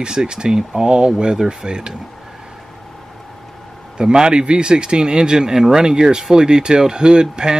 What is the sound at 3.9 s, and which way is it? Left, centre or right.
Speech, right.